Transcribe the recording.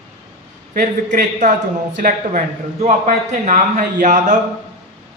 فیر وکریتا چنو، سلیکٹ وینڈر۔ جو آپاں ایتھے نام ہے یادو۔